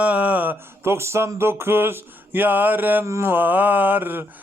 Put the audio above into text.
99 yarem var.